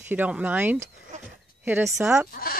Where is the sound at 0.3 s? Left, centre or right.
Right.